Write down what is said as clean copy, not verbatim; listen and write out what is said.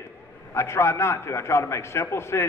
I try not to. I try to make simple